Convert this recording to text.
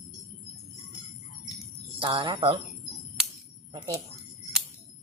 ต่อนะผม ไม่ติด